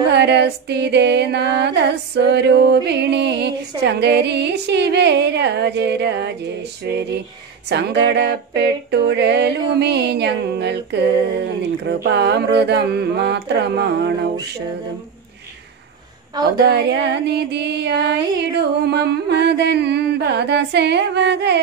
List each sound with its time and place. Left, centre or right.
0.1 s music: right
16.5 s music: right